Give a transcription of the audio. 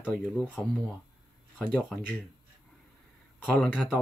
Tau yus lub qhov muag, qhov ncauj qhov ntswg. Qhov los nkag tau.